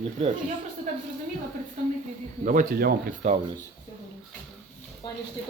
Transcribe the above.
Не прячусь. Ну, я просто так зрозуміла, представник від їхньої Давайте я вам представлюсь. сьогодні. Пані.